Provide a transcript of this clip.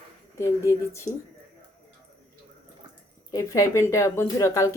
তেল দিয়ে দিচ্ছি। এই ফ্রাই প্যানটা বন্ধুরা কালকে।